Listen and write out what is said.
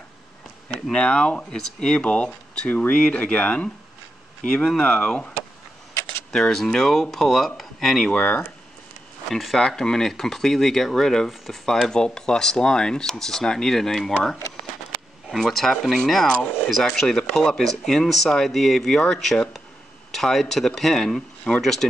It now is able to read again, even though there is no pull-up anywhere. In fact, I'm going to completely get rid of the 5 volt plus line since it's not needed anymore. And what's happening now is actually the pull-up is inside the AVR chip tied to the pin, and we're just